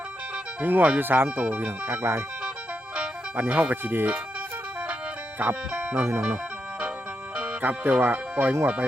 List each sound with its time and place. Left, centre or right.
0.6 s speech: right
3.3 s speech: right
5.4 s speech: right
7.3 s speech: right